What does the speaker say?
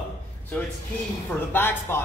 So it's key for the back spot.